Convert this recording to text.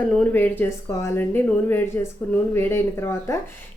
నూనె వేడి చేసుకోవాలండి. నూనె వేడి చేసుకుని నూనె వేడైన తర్వాత